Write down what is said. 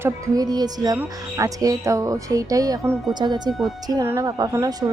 সব ধুয়ে দিয়েছিলাম আজকে, তো সেইটাই এখন গোছাগাছি করছি, কেননা পাপা সোনার।